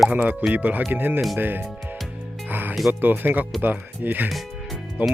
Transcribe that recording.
하나 구입을 하긴 했는데, 이것도 생각보다 너무.